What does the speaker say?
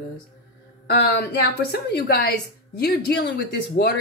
Now, for some of you guys, you're dealing with this water.